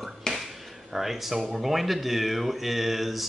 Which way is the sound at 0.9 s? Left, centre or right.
Centre.